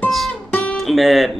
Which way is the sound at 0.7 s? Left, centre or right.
Centre.